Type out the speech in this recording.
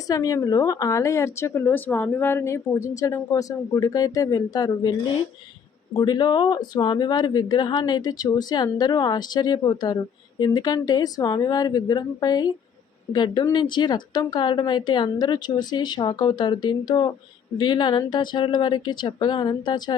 సమయంలో ఆలయ అర్చకులు స్వామివారిని పూజించడం కోసం గుడికైతే వెళ్తారు. వెళ్ళి గుడిలో స్వామివారి విగ్రహాన్ని అయితే చూసి అందరూ ఆశ్చర్యపోతారు. ఎందుకంటే స్వామివారి విగ్రహంపై గడ్డం నుంచి రక్తం కారడం అయితే అందరూ చూసి షాక్ అవుతారు. దీంతో వీళ్ళు అనంతాచార్యుల వారికి చెప్పగా అనంతాచార్యులు.